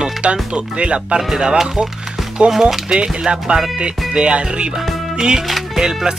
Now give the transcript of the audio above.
Tanto de la parte de abajo como de la parte de arriba. Y el plástico.